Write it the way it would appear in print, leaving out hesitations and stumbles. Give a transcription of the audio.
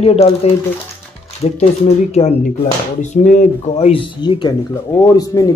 डालते हैं तो देखते हैं इसमें भी क्या निकला है। और इसमें गाइस ये क्या निकला, और इसमें।